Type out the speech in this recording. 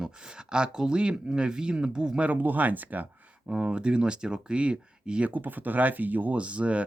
А коли він був мером Луганська в 90-ті роки, є купа фотографій його з.